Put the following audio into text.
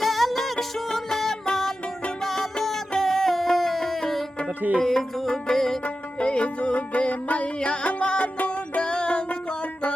ইলেকশনে মানুষ ভালো রে। কথা ঠিক। এই যুগে মাইয়া মানুষ ডান্স।